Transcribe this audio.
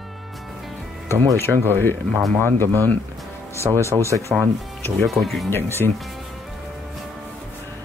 咁我哋將佢慢慢咁樣修一修飾翻，做一個圓形先。